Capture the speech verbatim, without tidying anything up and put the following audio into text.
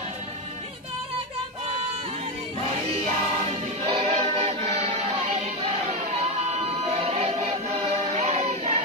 Maria.